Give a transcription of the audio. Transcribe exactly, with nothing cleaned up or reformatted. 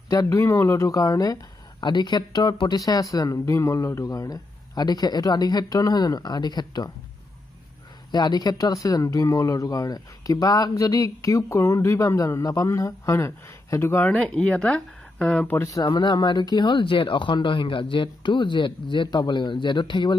এতিয়া দুই মৌলটোৰ কাৰণে আদি ক্ষেত্ৰৰ প্ৰতিচ্ছায়া আছে জানো? দুই মৌলটোৰ কাৰণে আদি এইটো আদি ক্ষেত্ৰ নহয় জানো? আদি ক্ষেত্ৰ, এই আদি ক্ষেত্ৰত আছে জানো দুই মৌলটোৰ কাৰণে? কিবাক যদি কিউব কৰোঁ দুই পাম জানো? নাপাম নহয়, হয় নহয়? সেইটো কাৰণে ই এটা প্ৰতিষ্ঠা, মানে আমাৰ এইটো কি হ'ল? জেড অখণ্ড সংখ্যা, Z two Z, Z পাব লাগিব, জেডত থাকিব।